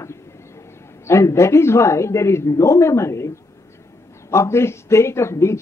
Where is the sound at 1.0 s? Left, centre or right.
Left.